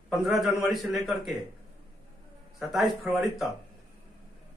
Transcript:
15 जनवरी से लेकर के 27 फरवरी तक।